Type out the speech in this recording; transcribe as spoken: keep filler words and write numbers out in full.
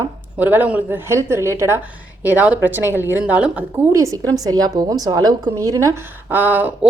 ஒருவேளை உங்களுக்கு ஹெல்த் ரிலேட்டடாக ஏதாவது பிரச்சனைகள் இருந்தாலும் அது கூடிய சீக்கிரம் சரியாக போகும். ஸோ அளவுக்கு மீறின.